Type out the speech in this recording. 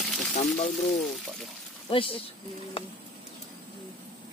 Sambal, bro. Wes.